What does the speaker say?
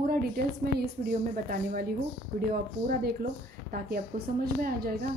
पूरा डिटेल्स मैं इस वीडियो में बताने वाली हूँ। वीडियो आप पूरा देख लो ताकि आपको समझ में आ जाएगा।